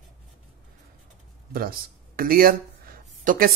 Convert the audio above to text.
Brush. Clear? તો કે.